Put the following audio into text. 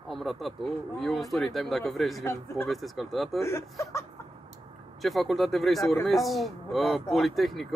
Am ratat-o. E un story time, dacă vreți vi-l povestesc altă dată. Ce facultate vrei să urmezi? Politehnică.